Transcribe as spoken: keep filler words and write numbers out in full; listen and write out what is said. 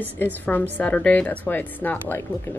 This is from Saturday, that's why it's not like looking the